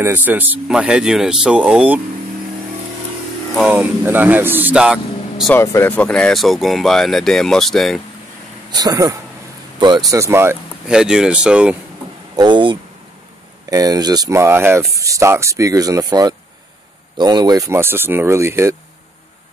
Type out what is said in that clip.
And then since my head unit is so old, and I have stock, sorry for that fucking asshole going by in that damn Mustang. But since my head unit is so old and just I have stock speakers in the front, the only way for my system to really hit